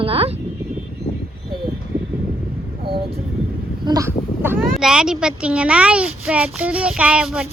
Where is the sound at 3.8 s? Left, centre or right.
Centre.